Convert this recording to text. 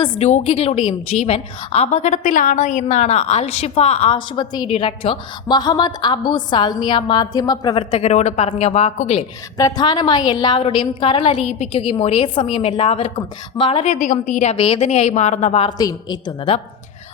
രോഗികളുടെയും ജീവൻ അപകടത്തിലാണ് എന്നാണ് അൽ ഷിഫ ആശുപത്രി ഡയറക്ടർ മുഹമ്മദ് അബു സാൽമിയ മാധ്യമപ്രവർത്തകരോട് പറഞ്ഞ വാക്കുകളിൽ പ്രധാനമായി എല്ലാവരുടെയും കരളലിയിപ്പിക്കുകയും ഒരേ സമയം എല്ലാവർക്കും വളരെയധികം തീരെ വേദനയായി മാറുന്ന വാർത്തയും എത്തുന്നത്.